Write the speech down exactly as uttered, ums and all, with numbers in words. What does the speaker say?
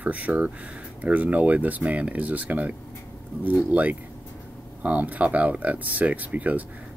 For sure. There's no way this man is just gonna like um, top out at six, because